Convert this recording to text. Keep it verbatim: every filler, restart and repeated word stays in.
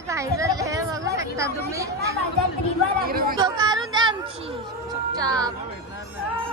काय झालंय बघू शकता तुम्ही. तो काढून द्या आमची चुपचाप.